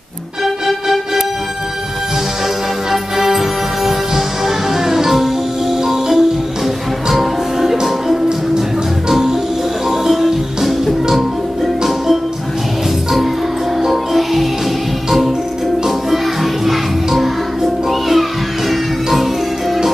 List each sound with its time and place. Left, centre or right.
0.7 s music: centre
2.9 s music: centre
9.1 s music: centre
14.1 s music: centre
16.6 s music: centre